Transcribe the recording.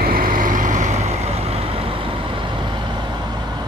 (no speech)